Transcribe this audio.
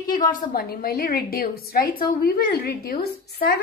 के गर्छ भने मैले reduce, right? So we will reduce.